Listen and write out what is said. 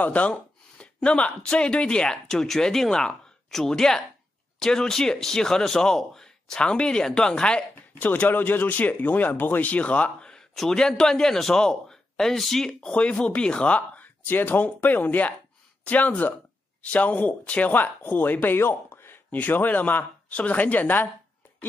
灯。那么这一对点就决定了主电接触器吸合的时候，常闭点断开，这个交流接触器永远不会吸合。主电断电的时候，NC 恢复闭合，接通备用电，这样子相互切换，互为备用。你学会了吗？是不是很简单？